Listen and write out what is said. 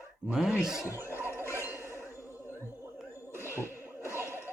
Мессі.